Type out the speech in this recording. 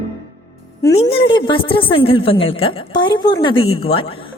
നിങ്ങളുടെ വസ്ത്രസങ്കല്പങ്ങൾക്ക് പരിപൂർണതയേകുവാൻ.